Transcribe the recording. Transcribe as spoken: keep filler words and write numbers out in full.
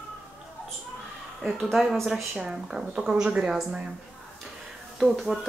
Туда и возвращаем, как бы, только уже грязные. Тут вот.